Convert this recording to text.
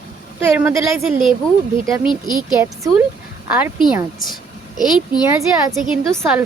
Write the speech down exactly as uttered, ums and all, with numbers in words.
তো এর মধ্যে লাগছে লেবু, vitamin E capsule আর পেঁয়াজ। এই পেঁয়াজে আছে কিন্তু সালফার।